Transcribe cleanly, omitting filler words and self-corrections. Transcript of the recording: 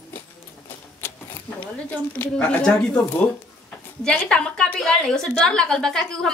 बोले जम। जागी तब हो। जाके तमक्का बिगाड़ ले, उसे डर लागल बा का कि उ।